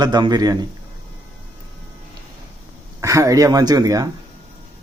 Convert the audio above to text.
Dum biryani idea మంచిగా ఉందిగా.